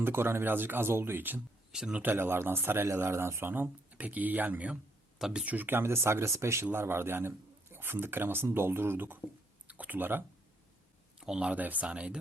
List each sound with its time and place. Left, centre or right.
0.0 s speech: right
1.7 s speech: centre
2.0 s speech: right
3.5 s speech: right
5.2 s speech: centre
5.5 s speech: right
9.6 s speech: right
11.2 s speech: centre
11.5 s speech: right